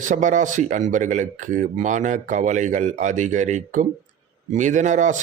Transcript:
ரிஷபராசி அன்பர்களுக்கு மன கவலைகள் அதிகரிக்கும். மிதுனராசி.